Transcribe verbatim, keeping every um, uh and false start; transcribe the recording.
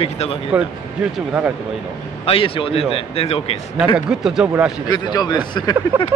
これ YouTube 流れてもいいの？あ、いいですよ、全然全然 OK です。なんか good job らしいですよ。 Good job です。